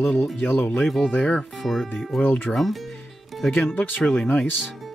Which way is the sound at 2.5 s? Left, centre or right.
Centre.